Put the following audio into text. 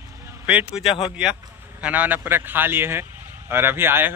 पेट पूजा हो गया, खाना वाना पूरा खा लिए हैं और अभी आए।